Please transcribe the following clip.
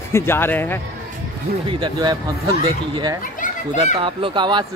जा रहे हैं। इधर जो है फंक्शन देख लिए है, उधर तो आप लोग का आवाज़।